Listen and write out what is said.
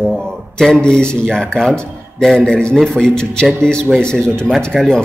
10 days in your account, then there is need for you to check this where it says automatically.